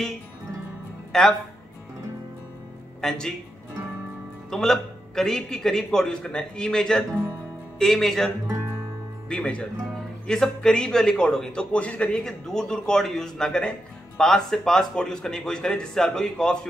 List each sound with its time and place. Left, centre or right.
1.1 s a man's voice: centre
3.0 s speech: centre
4.5 s a man's voice: centre
9.3 s a man's voice: centre
11.7 s a man's voice: left